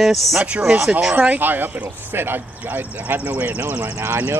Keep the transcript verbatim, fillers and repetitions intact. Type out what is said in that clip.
This Not sure is a trike. how high up it'll fit. I, I have no way of knowing right now. I know.